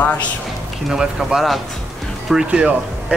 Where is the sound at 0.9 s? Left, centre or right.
Centre.